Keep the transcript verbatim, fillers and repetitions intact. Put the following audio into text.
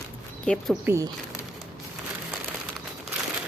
เก็บทุกปี